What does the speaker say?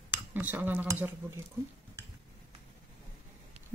ان شاء الله أنا غنجربو لكم.